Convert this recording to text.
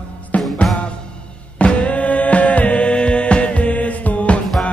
Stone Bag. Hey, Stone Bag.